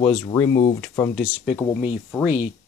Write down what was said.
Was removed from Despicable Me 3.